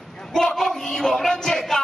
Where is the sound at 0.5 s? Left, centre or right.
Centre.